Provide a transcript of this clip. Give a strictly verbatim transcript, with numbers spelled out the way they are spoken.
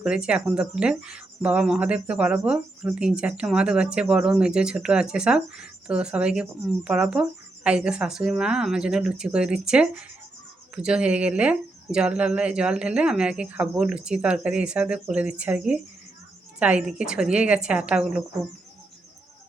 করেছি আকন্দা ফুলের। বাবা মহাদেবকে পরাবো। ওখানে তিন চারটে মহাদেব আছে, বড় মেজো ছোটো আছে সব। তো সবাইকে পরাবো। আর এদিকে শাশুড়ি মা আমার জন্য লুচি করে দিচ্ছে। পুজো হয়ে গেলে জল ঢালে জল ঢেলে আমি আর কি খাবো, লুচি তরকারি এসব দিয়ে করে দিচ্ছে আর কি। চারিদিকে ছড়িয়ে গেছে আটাগুলো খুব।